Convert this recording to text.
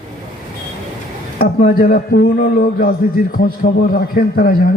আপনারা যারা পুরনো লোক রাজনীতির খোঁজ খবর রাখেন তারা জানেন।